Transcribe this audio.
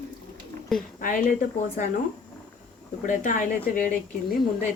Oil అయితే పోసాను. ఇప్పుడైతే ఆయిల్ అయితే వేడెక్కింది. ముందైతే.